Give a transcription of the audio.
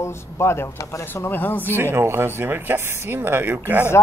Badelt, aparece o nome Hans Zimmer. Sim, o Hans Zimmer que assina, e o cara.